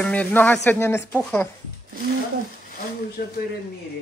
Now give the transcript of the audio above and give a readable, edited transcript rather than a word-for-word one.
Нога сьогодні не спухла? А ми вже переміряли.